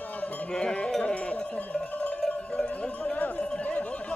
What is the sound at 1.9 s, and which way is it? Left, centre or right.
Music, left.